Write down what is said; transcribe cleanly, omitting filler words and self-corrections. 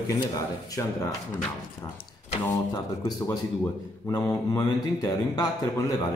Perché in levare ci andrà un'altra nota, per questo quasi due, un movimento intero in battere, poi in levare.